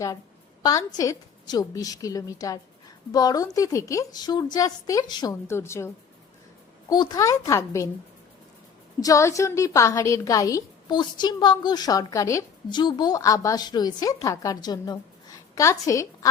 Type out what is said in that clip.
Panchet 24 kilometre. Baranti থেকে সূর্যাস্তের সৌন্দর্য। কোথায় থাকবেন? জয়চণ্ডী পাহাড়ের গায়ে পশ্চিমবঙ্গ সরকারের যুব আবাস রয়েছে থাকার জন্য। কাছে।